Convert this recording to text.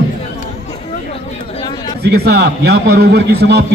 इसी के साथ यहाँ पर ओवर की समाप्ति।